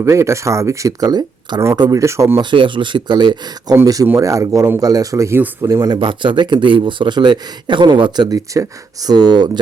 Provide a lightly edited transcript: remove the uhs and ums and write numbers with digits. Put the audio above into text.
এটা স্বাভাবিক শীতকালে, কারণ অটোব্রিডে সব মাসেই আসলে শীতকালে কম বেশি মরে, আর গরমকালে আসলে হিউজ পরিমাণে বাচ্চা দেয়, কিন্তু এই বছর আসলে এখনও বাচ্চা দিচ্ছে। সো।